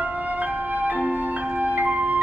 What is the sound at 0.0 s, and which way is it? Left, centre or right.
Music, right.